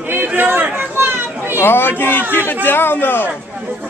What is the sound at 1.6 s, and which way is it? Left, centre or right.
A man's voice, left.